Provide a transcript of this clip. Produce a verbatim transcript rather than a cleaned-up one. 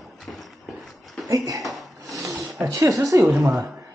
哎，哎，确实是有这么。